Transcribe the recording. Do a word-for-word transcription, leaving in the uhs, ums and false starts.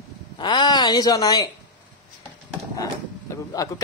Ah, ini sudah naik. Ah, aku aku.